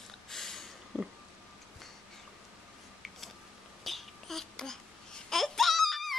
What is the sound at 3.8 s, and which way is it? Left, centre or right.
Babbling, centre.